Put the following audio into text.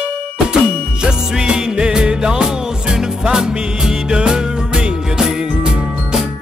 Je suis né dans une famille de ring-a-ding.